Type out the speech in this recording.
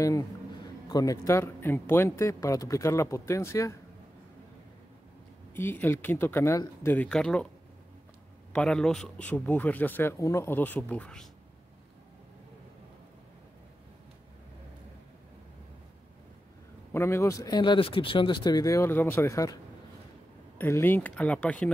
Conectar en puente para duplicar la potencia y el quinto canal dedicarlo para los subwoofers, ya sea uno o dos subwoofers. Bueno amigos, en la descripción de este video les vamos a dejar el link a la página.